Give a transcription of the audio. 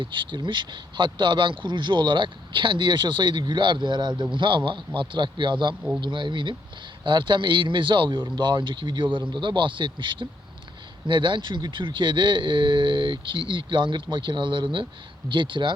Yetiştirmiş. Hatta ben kurucu olarak kendi yaşasaydı gülerdi herhalde buna ama matrak bir adam olduğuna eminim. Ertem Eğilmez'i alıyorum. Daha önceki videolarımda da bahsetmiştim. Neden? Çünkü Türkiye'de ki ilk langırt makinalarını getiren